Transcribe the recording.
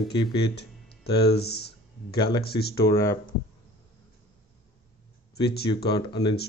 Keep it. There's Galaxy Store app which you can't uninstall.